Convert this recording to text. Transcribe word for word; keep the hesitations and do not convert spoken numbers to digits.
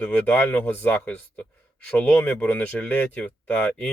Індивідуального захисту, шоломів, бронежилетів та